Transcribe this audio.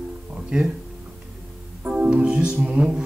Ok. Nou jis move.